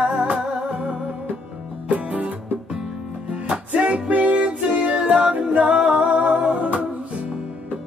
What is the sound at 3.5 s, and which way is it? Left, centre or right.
Music, right.